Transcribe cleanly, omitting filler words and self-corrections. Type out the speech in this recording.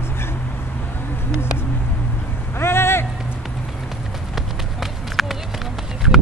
Allez, allez, allez. En fait, c'est trop horrible, parce qu'en plus, j'ai fait.